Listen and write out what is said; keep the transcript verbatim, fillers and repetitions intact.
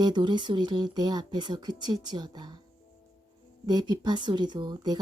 내 노랫소리를 내 앞에서 그칠지어다. 내 비파소리도 내가.